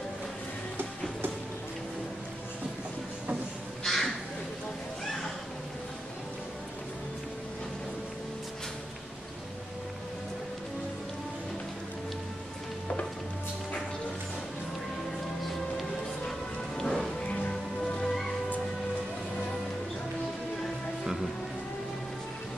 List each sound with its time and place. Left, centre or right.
3.8 s crow: centre
15.4 s music: centre
17.3 s music: centre
21.0 s music: centre